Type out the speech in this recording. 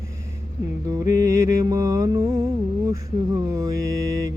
দূরের মানুষ হয়ে।